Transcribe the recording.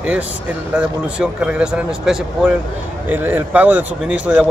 Es la devolución que regresan en especie por el pago del suministro de agua.